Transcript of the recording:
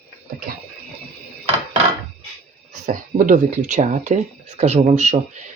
Таке. Все. Буду виключати. Скажу вам, що